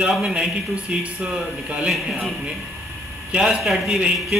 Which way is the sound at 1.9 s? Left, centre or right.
Centre.